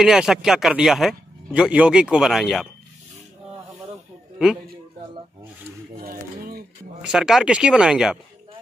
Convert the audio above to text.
ने ऐसा क्या कर दिया है जो योगी को बनाएंगे आप? सरकार किसकी बनाएंगे आप?